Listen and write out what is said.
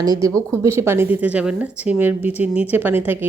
দেবো, খুব বেশি পানি দিতে যাবেন না, সিমের বিচির নিচে পানি থাকে।